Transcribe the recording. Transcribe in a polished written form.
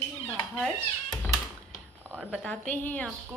बाहर और बताते हैं आपको।